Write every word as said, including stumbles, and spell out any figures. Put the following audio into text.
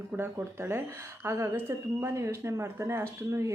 ಕೂಡ ಕೊಡ್ತಾಳೆ. ಆಗ ಅಗಸ್ತ್ಯ ತುಂಬಾ ಯೋಚನೆ ಮಾಡ್ತಾನೆ. ಅಷ್ಟನ್ನು.